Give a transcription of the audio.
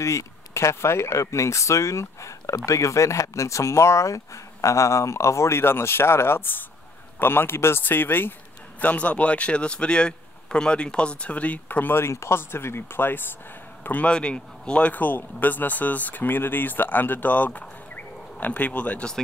Cafe opening soon. A big event happening tomorrow. I've already done the shout outs. But MonkeyBiz TV, thumbs up, like, share this video. Promoting positivity, promoting positivity place, promoting local businesses, communities, the underdog, and people that just think.